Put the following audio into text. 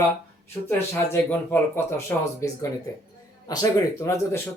সূত্রের সাহায্যে গুণফল কত সহজ বীজগণিতে। আশা করি তোমরা যদি।